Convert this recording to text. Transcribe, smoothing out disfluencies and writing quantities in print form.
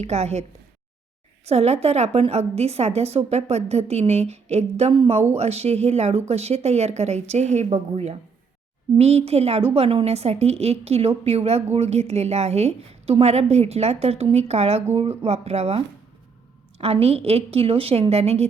आहेत. चला तर आपण अगदी साध्या सोप्या पद्धतीने एकदम मऊ असे हे लाडू कसे तयार करायचे हे बघूया. मी इथे लाडू बनवण्यासाठी 1 किलो पिवळा गूळ घेतलेला आहे. तुम्हाला भेटला तर तुम्ही काळा गूळ वापरावा. आणि 1 किलो शेंगदाणे घेतले.